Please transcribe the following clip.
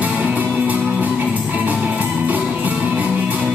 (no speech)